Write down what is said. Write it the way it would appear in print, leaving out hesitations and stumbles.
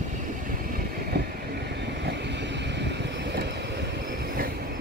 (no speech)